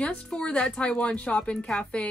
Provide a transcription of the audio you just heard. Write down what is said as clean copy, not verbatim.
Just for that Taiwan shop and cafe.